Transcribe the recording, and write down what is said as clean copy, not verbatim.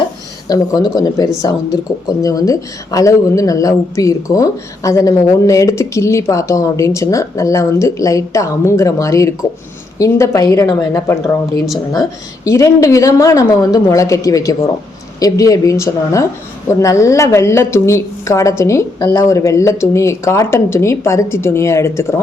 நமக்கு வந்து கொஞ்சம் பெருசாக வந்திருக்கும். கொஞ்சம் வந்து அளவு வந்து நல்லா உப்பி இருக்கும். அதை நம்ம ஒன்று எடுத்து கிள்ளி பார்த்தோம் அப்படின்னு சொன்னால் நல்லா வந்து லைட்டாக அமுங்குற மாதிரி இருக்கும். இந்த பயிரை நம்ம என்ன பண்ணுறோம் அப்படின்னு சொன்னோன்னா, இரண்டு விதமாக நம்ம வந்து முளை கட்டி வைக்க போகிறோம். எப்படி அப்படின்னு சொன்னோன்னா, ஒரு நல்ல வெள்ளை துணி, காடை துணி, நல்லா ஒரு வெள்ளை துணி, காட்டன் துணி, பருத்தி துணியாக எடுத்துக்கிறோம்.